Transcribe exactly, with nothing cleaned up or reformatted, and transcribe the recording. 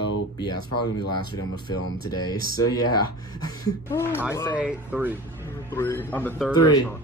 Yeah, it's probably gonna be the last video I'm gonna film today. So yeah. I say three. Three. On the third Three. restaurant.